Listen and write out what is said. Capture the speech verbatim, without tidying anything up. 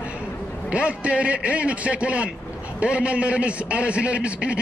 Rant değeri en yüksek olan ormanlarımız, arazilerimiz bir.